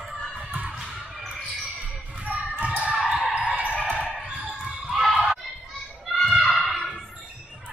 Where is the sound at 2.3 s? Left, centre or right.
Right.